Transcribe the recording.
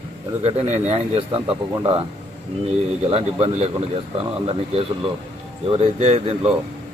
ఎందుకంటే నేను న్యాయం చేస్తాను, తప్పకుండా మీకు ఎలాంటి ఇబ్బంది లేకుండా చేస్తాను. అందరినీ కేసుల్లో ఎవరైతే దీంట్లో